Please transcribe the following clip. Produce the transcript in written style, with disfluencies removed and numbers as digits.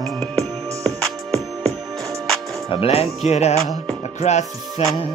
A blanket out across the sand.